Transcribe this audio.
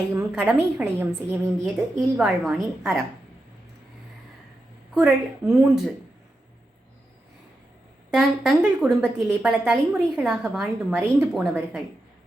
கடமைகளையும் செய்ய வேண்டியது இல்வாழ்வானின் அறம். குறள் 3. தங்கள் குடும்பத்திலே பல தலைமுறைகளாக வாழ்ந்து மறைந்து போனவர்கள்.